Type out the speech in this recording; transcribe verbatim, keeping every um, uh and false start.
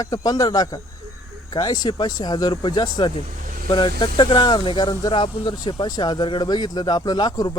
तर पंधरा टाका. काय शे पाचशे हजार रुपये जास्त जातील, पण टकटक राहणार नाही. कारण जर आपण जर शे पाचशे हजारकडे बघितलं तर आपलं लाखो रुपये.